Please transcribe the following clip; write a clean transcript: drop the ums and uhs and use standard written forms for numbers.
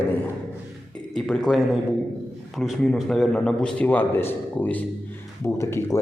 І приклеєний був плюс-мінус, мабуть, на бустілат десь колись був такий клей.